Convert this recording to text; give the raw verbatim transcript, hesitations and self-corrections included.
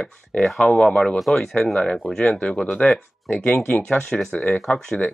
えー、半羽丸ごとせんななひゃくごじゅうえんということで、現金、キャッシュレス、えー、各種で。